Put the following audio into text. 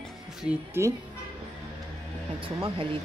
وفي اليدين. هانتوما ها.